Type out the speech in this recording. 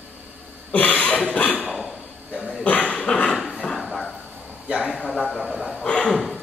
เราชังเขาแต่ไม่ได้ทำตัวให้น่ารัก อยากให้เขารักเราก็รักเขาบ้าง